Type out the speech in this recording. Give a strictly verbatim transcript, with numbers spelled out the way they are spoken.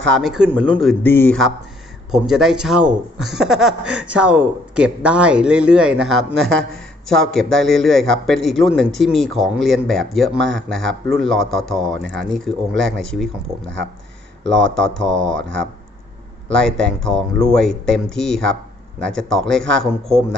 คาไม่ขึ้นเหมือนรุ่นอื่นดีครับ ผมจะได้เช่า เช่าเก็บได้เรื่อยๆนะครับนะเช่าเก็บได้เรื่อยๆครับเป็นอีกรุ่นหนึ่งที่มีของเรียนแบบเยอะมากนะครับ รุ่นรอตทนะฮะนี่คือองค์แรกในชีวิตของผมนะครับ รอตทนะครับ ไล่แตงทองรวยเต็มที่ครับนะจะตอกเลขห้าคมๆ